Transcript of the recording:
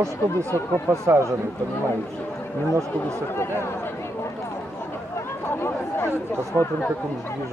Немножко высоко посажены, понимаете? Немножко высоко. Посмотрим, как он в.